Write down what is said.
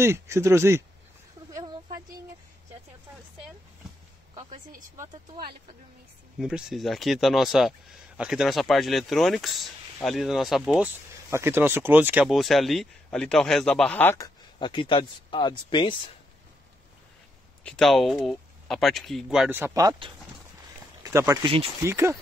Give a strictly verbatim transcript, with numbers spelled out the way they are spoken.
Aí, o que você trouxe aí? Minha almofadinha. Já tem o travesseiro. Qualquer coisa a gente bota a toalha pra dormir em cima. Não precisa. Aqui tá a nossa, aqui tá a nossa parte de eletrônicos. Ali tá a nossa bolsa. Aqui tá o nosso closet, que a bolsa é ali. Ali tá o resto da barraca. Aqui tá a dispensa. Aqui tá o, a parte que guarda o sapato. Aqui tá a parte que a gente fica.